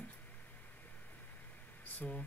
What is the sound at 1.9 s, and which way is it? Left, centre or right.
Speech, left.